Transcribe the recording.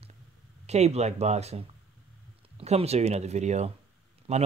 K Black Boxing. I'm coming to you another video. My